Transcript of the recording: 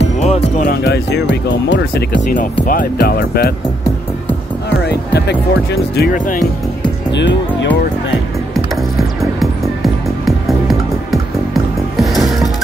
What's going on, guys? Here we go. MotorCity Casino, $5 bet. All right, Epic Fortunes, do your thing. Do your thing.